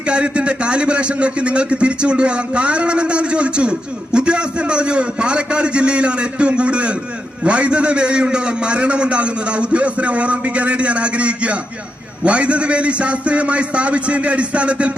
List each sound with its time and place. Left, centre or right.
0.1 s a man's voice: right